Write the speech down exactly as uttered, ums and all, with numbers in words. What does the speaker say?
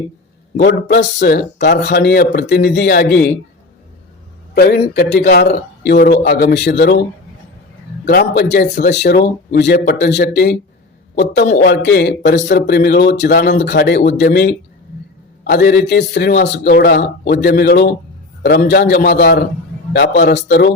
Gold plus ಕಾರ್ಖಾನೆಯ ಪ್ರತಿನಿಧಿಯಾಗಿ ಪ್ರವೀಣ್ ಕಟ್ಟಿಕಾರ್ ಇವರು ಆಗಮಿಸಿದ್ದರು. ಗ್ರಾಮ ಪಂಚಾಯತ್ ಸದಸ್ಯರು ವಿಜಯ್ ಪಟ್ಟಣಶೆಟ್ಟಿ, ಉತ್ತಮ್ ವಾಳ್ಕೆ ಪರಿಸರ ಪ್ರೇಮಿಗಳು, ಚಿದಾನಂದ ಖಾಡೆ ಉದ್ಯಮಿ, ಅದೇ ರೀತಿ ಶ್ರೀನಿವಾಸ್ ಗೌಡ ಉದ್ಯಮಿಗಳು, ರಂಜಾನ್ ಜಮಾದಾರ್ ವ್ಯಾಪಾರಸ್ಥರು.